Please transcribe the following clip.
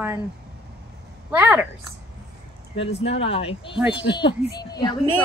On ladders. That is not I. Yeah,